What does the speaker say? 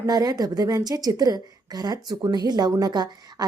पडणाऱ्या धबधब्यांचे चित्र घरात चुकूनही लावू नका.